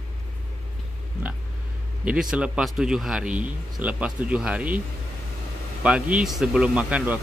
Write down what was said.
Nah, jadi selepas 7 hari, pagi sebelum makan dua.